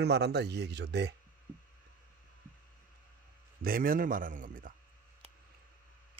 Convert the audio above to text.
말한다 이 얘기죠. 내면을 말하는 겁니다.